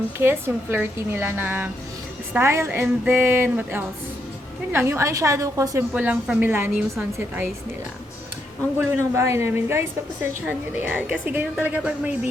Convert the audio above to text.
Kiss, yung flirty nila na style. And then, what else? Yun lang, yung eyeshadow ko, simple lang from Milani, yung Sunset Eyes nila. Ang gulo ng bahay namin, guys. Papasensyahan nyo na yan. Kasi ganyan talaga pag may